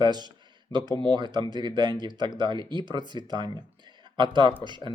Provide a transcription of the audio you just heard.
Теж допомоги, там, дивідендів і так далі, і процвітання. А також.